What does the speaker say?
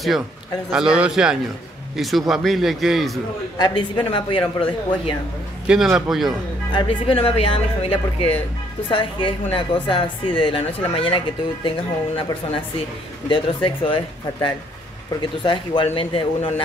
A los 12 años. ¿Y su familia qué hizo? Al principio no me apoyaron, pero después ya. ¿Quién no la apoyó? Al principio no me apoyaba mi familia porque tú sabes que es una cosa así de la noche a la mañana que tú tengas a una persona así de otro sexo es fatal. Porque tú sabes que igualmente uno